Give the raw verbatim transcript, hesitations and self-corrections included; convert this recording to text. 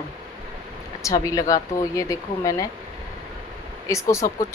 अच्छा भी लगा। तो ये देखो मैंने इसको सब कुछ।